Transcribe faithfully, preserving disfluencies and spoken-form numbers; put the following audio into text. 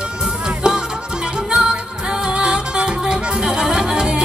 ก็แต่น้องเอ๋ย